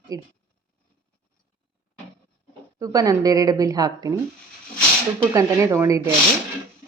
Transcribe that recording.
ತುಪ್ಪ ನಾನು ಬೇರೆ ಡಬ್ಬಿಲಿ ಹಾಕ್ತೀನಿ. ತುಪ್ಪಕ್ಕಂತಲೇ ತೊಗೊಂಡಿದ್ದೆ ಅದು.